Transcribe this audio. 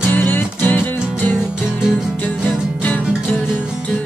Do do do do do do do do do do.